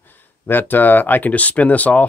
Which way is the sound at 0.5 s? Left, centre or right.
Left.